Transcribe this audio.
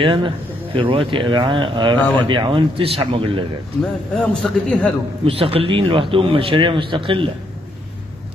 في رواية أبي عوانة 9 مجلدات. مستقلين هذو، مستقلين لوحدهم، مشاريع مستقلة.